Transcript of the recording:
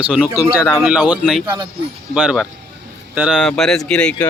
फसवणूक तुमच्या दावणीला होत नाही. चालत नाही. बरं बरं. तर बरेच गिराईक.